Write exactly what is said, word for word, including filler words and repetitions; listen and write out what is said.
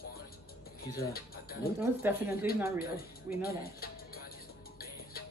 She's a That was definitely not real. We know that.